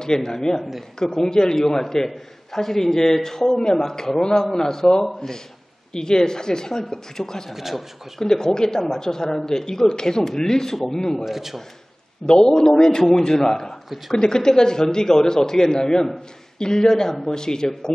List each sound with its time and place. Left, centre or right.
0.0 s a man's voice: centre
7.5 s a man's voice: centre
8.2 s a man's voice: centre
11.2 s a man's voice: centre
12.3 s a man's voice: centre